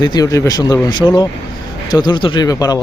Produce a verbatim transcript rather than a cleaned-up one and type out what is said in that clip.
দ্বিতীয় ট্রিপে সুন্দরবন ষোলো, চতুর্থ ট্রিপে পারাবত।